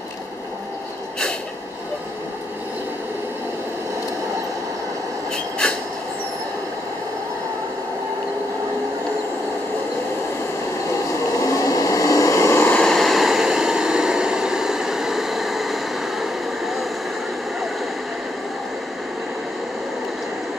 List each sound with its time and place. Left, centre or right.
5.3 s vehicle: centre
11.4 s vehicle: left
12.8 s a sound: centre